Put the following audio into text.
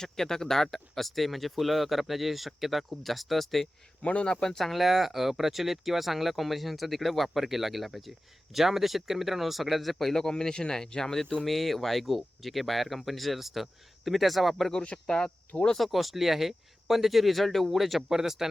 शक्यता दाट असते, म्हणजे फुलं करपण्याची शक्यता खूप जास्त असते. म्हणून आपण चांगल्या प्रचलित किंवा चांगल्या कॉम्बिनेशनचा तिकडे वापर केला गेला पाहिजे. ज्यामध्ये शेतकरी मित्रांनो, सगळ्यात जे पहिलं कॉम्बिनेशन आहे, ज्यामध्ये तुम्ही वायगो, जे काही बायर कंपनीचं असतं, तुम्ही त्याचा वापर करू शकता. थोडंसं कॉस्टली आहे, पण त्याचे रिझल्ट एवढे जबरदस्त आहे.